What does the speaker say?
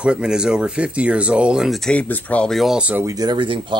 Equipment is over 50 years old, and the tape is probably also. We did everything possible.